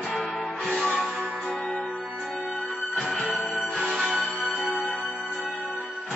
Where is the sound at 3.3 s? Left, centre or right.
Centre.